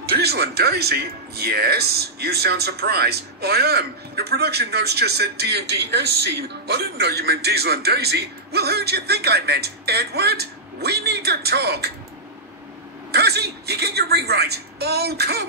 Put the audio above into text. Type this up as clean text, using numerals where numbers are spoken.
Diesel and Daisy? Yes. You sound surprised. I am. Your production notes just said D&D S scene. I didn't know you meant Diesel and Daisy. Well, who'd you think I meant? Edward? We need to talk. Percy, you get your rewrite. Oh, come